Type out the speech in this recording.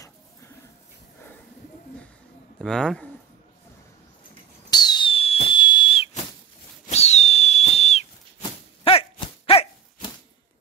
تمام.